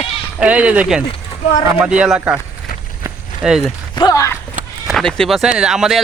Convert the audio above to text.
এই যে দেখেন আমাদের এলাকা, এই যে দেখতে পাচ্ছেন, এই যে আমাদের।